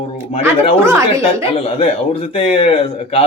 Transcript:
ಮಾಡಿದ್ದಾರೆ ಅವ್ರ ಜೊತೆ prove ಆಗಿಲ್ಲ. ಅಲ್ಲಲ್ಲ, ಅದೇ ಅವ್ರ ಜೊತೆ.